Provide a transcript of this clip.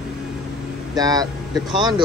that the condo